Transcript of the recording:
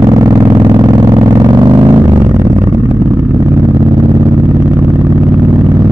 (no speech)